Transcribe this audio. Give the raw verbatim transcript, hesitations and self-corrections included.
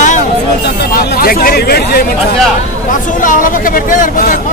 పశువులు అవలపక్క పెడితే సరిపోతాయి.